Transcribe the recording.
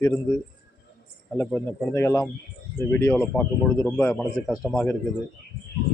தீர்ந்து நல்ல இந்த குழந்தைகள்லாம் இந்த வீடியோவில் பார்க்கும்பொழுது ரொம்ப மனசு கஷ்டமாக இருக்குது.